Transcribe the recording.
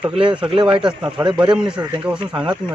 सगळे सगळे वायट आसना, थोडे बरे मनीस आसा, तांकां वचून सांगा तुमी.